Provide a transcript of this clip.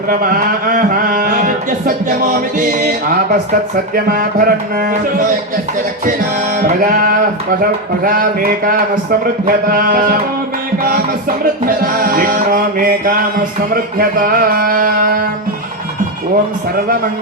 ఆదిత్యः సత్యమోమితి. ఆపస్తత్సత్యమాభరన్. యజ్ఞస్య దక్షిణా. ప్రజా ప్రజా మే కామః సమృధ్యత. పశవో మే కామః సమృధ్యత. యజ్ఞో మే కామః సమృధ్యత. ఓం.